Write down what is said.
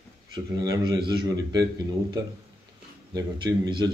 Što kaže, ne može da izdržimo ni 5 minuta, nego čim izađe.